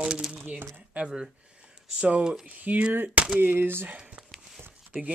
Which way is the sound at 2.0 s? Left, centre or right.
Right.